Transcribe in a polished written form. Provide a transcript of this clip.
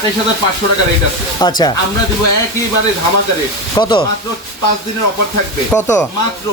28,500 টাকা রেট আছে। আচ্ছা। আমরা দিব একেবারে ধামাকা রেট। কত? মাত্র 5 দিনের অফার থাকবে। কত? মাত্র।